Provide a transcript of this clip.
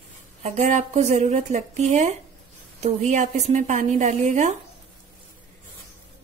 अगर आपको ज़रूरत लगती है तो ही आप इसमें पानी डालिएगा।